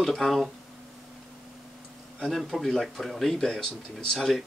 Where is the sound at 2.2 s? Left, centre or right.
Centre.